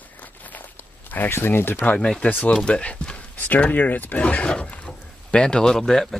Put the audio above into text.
I actually need to probably make this a little bit sturdier. It's been bent a little bit, but